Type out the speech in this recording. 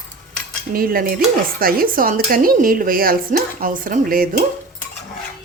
నీళ్ళు అనేది వస్తాయి. సో అందుకని నీళ్ళు వేయాల్సిన అవసరం లేదు.